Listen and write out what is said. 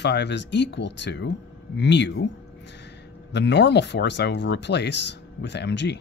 5 is equal to mu. The normal force I will replace with mg.